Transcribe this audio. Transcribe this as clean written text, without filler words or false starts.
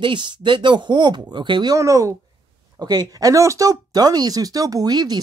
They're horrible, okay? We all know, okay? And there are still dummies who still believe these.